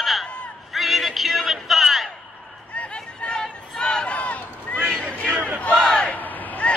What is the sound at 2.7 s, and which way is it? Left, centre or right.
Chatter, left.